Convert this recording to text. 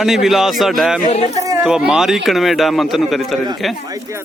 ವಾಣಿ ವಿಲಾಸ dam ಅಥವಾ Marikanive dam ಅಂತಾನೂ ಕರೀತಾರೆ ಇದಕ್ಕೆ.